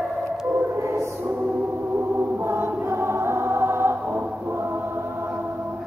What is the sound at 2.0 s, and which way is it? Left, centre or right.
Choir, right.